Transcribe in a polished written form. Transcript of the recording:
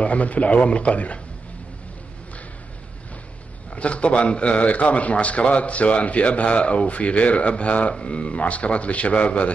العمل في الأعوام القادمة؟ أعتقد طبعا إقامة معسكرات سواء في أبها أو في غير أبها، معسكرات للشباب، هذا.